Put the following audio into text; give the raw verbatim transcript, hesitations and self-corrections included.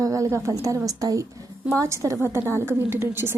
రకాలుగా ఫలితాలు వస్తాయి. మార్చి తర్వాత నాలుగవ ఇంటి నుంచి.